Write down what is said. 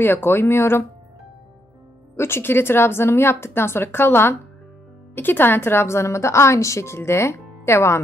Buraya koymuyorum. 3 ikili trabzanımı yaptıktan sonra kalan 2 tane trabzanımı da aynı şekilde devam.